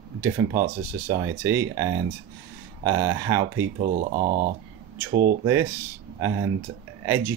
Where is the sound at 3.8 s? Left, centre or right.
Right.